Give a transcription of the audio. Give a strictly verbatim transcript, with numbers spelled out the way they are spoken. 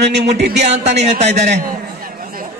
ನೀವು ಮುಟ್ಟಿದ್ಯಾ ಅಂತಾನೆ ಹೇಳ್ತಾ ಇದ್ದಾರೆ.